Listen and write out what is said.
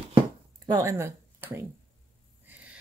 Well, and the cream.